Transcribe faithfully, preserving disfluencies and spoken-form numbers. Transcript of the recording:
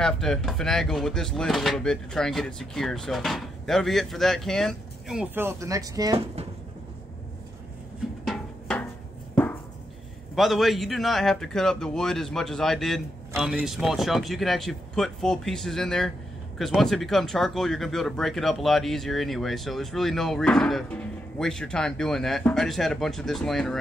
Have to finagle with this lid a little bit to try and get it secure. So that'll be it for that can, and we'll fill up the next can. By the way, you do not have to cut up the wood as much as I did um, in these small chunks. You can actually put full pieces in there, because once they become charcoal, you're gonna be able to break it up a lot easier anyway. So there's really no reason to waste your time doing that. I just had a bunch of this laying around.